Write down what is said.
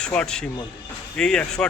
108 শিব মন্দির। এই 108।